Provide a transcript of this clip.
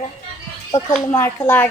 Bakalım arkalarda.